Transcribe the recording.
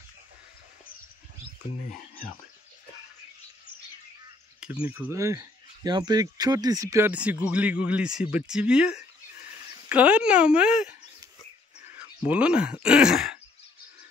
अपने यहाँ पे कितनी खूबसूरत है। यहाँ पे एक छोटी सी प्यारी सी गुगली गुगली सी बच्ची भी है। क्या नाम है, बोलो ना।